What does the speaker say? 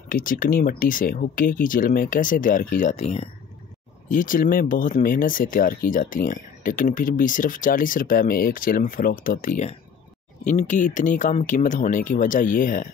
कि चिकनी मिट्टी से हुक्के की चिलमें कैसे तैयार की जाती हैं। ये चिलमें बहुत मेहनत से तैयार की जाती हैं, लेकिन फिर भी सिर्फ 40 रुपये में एक चिलम फ़रोख्त होती है। इनकी इतनी कम कीमत होने की वजह यह है।